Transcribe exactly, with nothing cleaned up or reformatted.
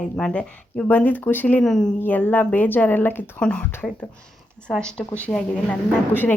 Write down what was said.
ಇದು ಮಾಡಿದೆ. ಇವು ಬಂದಿದ್ದ ಖುಷೀಲಿ ನನ್ನ ಎಲ್ಲ ಬೇಜಾರೆಲ್ಲ ಕಿತ್ಕೊಂಡು ಹೊರ್ಟೋಯ್ತು. ಸೊ ಅಷ್ಟು ಖುಷಿಯಾಗಿದೆ. ನನ್ನ ಖುಷಿನ.